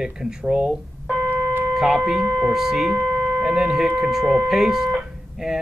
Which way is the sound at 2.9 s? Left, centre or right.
Right.